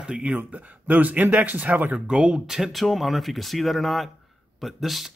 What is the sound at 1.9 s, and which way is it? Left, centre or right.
Speech, right.